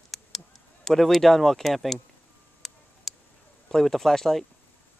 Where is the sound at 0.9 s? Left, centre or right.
Centre.